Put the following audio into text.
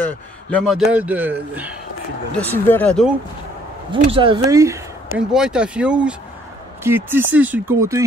Le modèle de Silverado, vous avez une boîte à fuse qui est ici sur le côté.